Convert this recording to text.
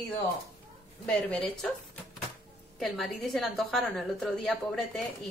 Berberechos, que el marido se le antojaron el otro día, pobrete, y